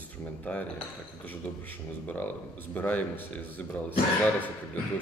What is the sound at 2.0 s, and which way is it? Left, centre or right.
Speech, left.